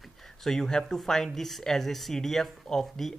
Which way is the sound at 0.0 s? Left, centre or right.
Centre.